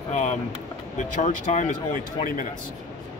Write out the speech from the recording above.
The charge time is only 20 minutes.